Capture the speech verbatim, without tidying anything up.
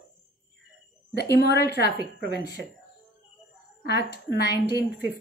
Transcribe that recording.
The Immoral Traffic Prevention Act nineteen fifty.